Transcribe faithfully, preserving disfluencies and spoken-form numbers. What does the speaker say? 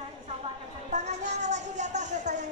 Insya Allah akan sering. Tangannya lagi di atas ya sayang.